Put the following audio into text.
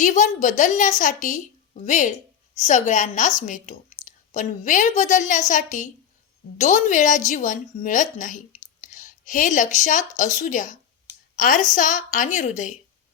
जीवन बदलण्यासाठी वेळ सगळ्यांनाच मिळतो, पण वेळ बदलण्यासाठी दोन वेळा जीवन मिळत नाही, हे लक्षात असू द्या. आरसा आणि हृदय.